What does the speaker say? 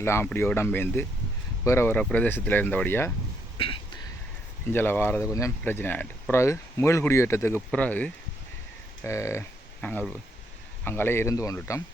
எல்லாம் அப்படி இடம்பெயர்ந்து வேறு வேறு பிரதேசத்தில் இருந்தபடியாக இஞ்சால வாரது கொஞ்சம் பிரச்சனை ஆகிட்டு. பிறகு மீள்குடியேற்றத்துக்கு பிறகு நாங்கள் அங்காலே இருந்து கொண்டுட்டோம்.